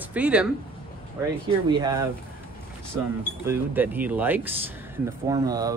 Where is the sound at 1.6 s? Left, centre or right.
Centre.